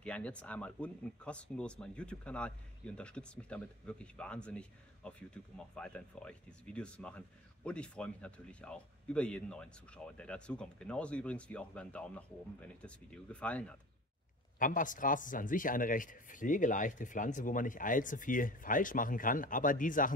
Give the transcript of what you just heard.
Gern jetzt einmal unten kostenlos meinen YouTube-Kanal. Ihr unterstützt mich damit wirklich wahnsinnig auf YouTube, um auch weiterhin für euch diese Videos zu machen. Und ich freue mich natürlich auch über jeden neuen Zuschauer, der dazukommt. Genauso übrigens wie auch über einen Daumen nach oben, wenn euch das Video gefallen hat. Pampasgras ist an sich eine recht pflegeleichte Pflanze, wo man nicht allzu viel falsch machen kann, aber die Sachen,